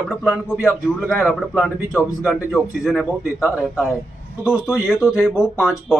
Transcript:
रबड़ प्लांट को भी आप जरूर लगाएं। रबड़ प्लांट भी 24 घंटे जो ऑक्सीजन है वो देता रहता है। तो दोस्तों ये तो थे वो 5 पौधे।